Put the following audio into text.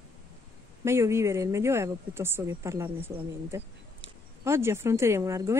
Meglio vivere il Medioevo piuttosto che parlarne solamente. Oggi affronteremo un argomento.